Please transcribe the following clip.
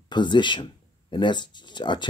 position. And that's